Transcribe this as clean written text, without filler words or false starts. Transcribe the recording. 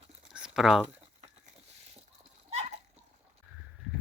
справи.